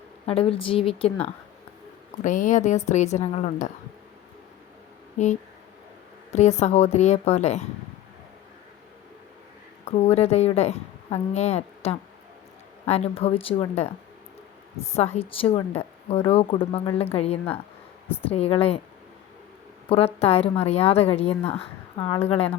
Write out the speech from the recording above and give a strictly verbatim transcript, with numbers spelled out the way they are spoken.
നടുവിൽ ജീവിക്കുന്ന കുറേയധികം സ്ത്രീജനങ്ങളുണ്ട്. ഈ പ്രിയ സഹോദരിയെ പോലെ ക്രൂരതയുടെ അങ്ങേയറ്റം അനുഭവിച്ചുകൊണ്ട്, സഹിച്ചുകൊണ്ട് ഓരോ കുടുംബങ്ങളിലും കഴിയുന്ന സ്ത്രീകളെ, പുറത്താരും അറിയാതെ കഴിയുന്ന ആളുകളെ.